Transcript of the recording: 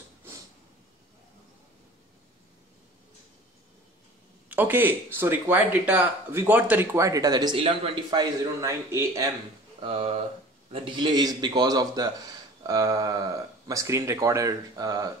Okay, so required data, we got the required data, that is 11:25:09 AM. The delay is because of the my screen recorder.